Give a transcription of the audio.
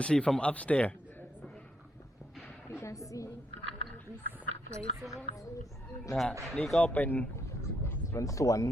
See from upstairs. You can see these places. นะฮะนี่ก็เป็นสวนสวน